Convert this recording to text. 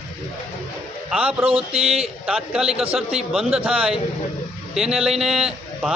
આ પ્રવૃત્તિ તાત્કાલિક અસરથી બંધ થાય તેને લઈને.